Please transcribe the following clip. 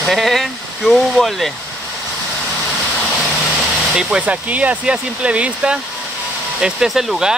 ¿Qué húbole? Y pues aquí, así a simple vista, este es el lugar.